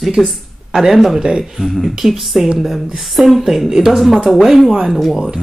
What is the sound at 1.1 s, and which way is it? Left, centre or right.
A woman's voice, centre.